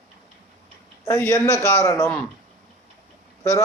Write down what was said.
என்ன காரணம்?